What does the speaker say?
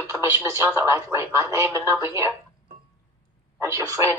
Permission, Ms. Jones, I'd like to write my name and number here as your friend.